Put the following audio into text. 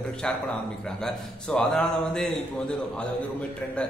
Share பண்ண ஆரம்பிக்கிறாங்க. So அதனால வந்து இப்போ வந்து அதை வந்து ரொம்ப ட்ரெண்டாக.